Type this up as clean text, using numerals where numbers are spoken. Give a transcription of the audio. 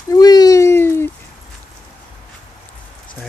Whee! So